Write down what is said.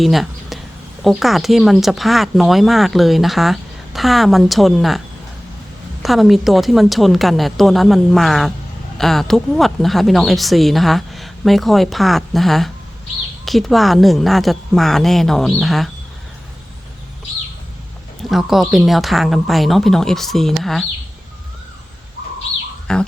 เนี่ย โอกาสที่มันจะพลาดน้อยมากเลยนะคะ ถ้ามันชนน่ะ ถ้ามันมีตัวที่มันชนกันเนี่ยตัวนั้นมันมา ทุกงวดนะคะพี่น้อง FC นะคะ ไม่ค่อยพลาดนะคะ คิดว่าหนึ่งน่าจะมาแน่นอนนะคะ แล้วก็เป็นแนวทางกันไปเนาะพี่น้อง FC นะคะ เอา